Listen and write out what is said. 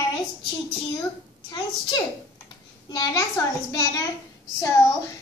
Choo Choo times 2. Now that song is better, so.